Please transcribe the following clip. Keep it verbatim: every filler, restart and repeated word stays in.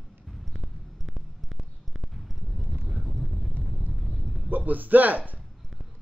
What was that?